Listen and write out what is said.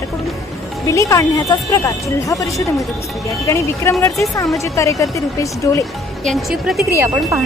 कडून बिले काढण्याचाच प्रकार जिल्हा परिषदेमध्ये दिसतो. या ठिकाणी विक्रमगडचे सामाजिक कार्यकर्ते रुपेश डोले यांची प्रतिक्रिया आपण पाहणार.